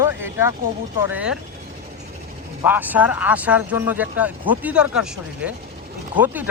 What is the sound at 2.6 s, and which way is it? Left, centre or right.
Speech, centre.